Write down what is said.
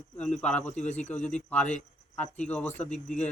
এমনি পাড়া প্রতিবেশী কেউ যদি পারে আর্থিক অবস্থার দিক দিকে।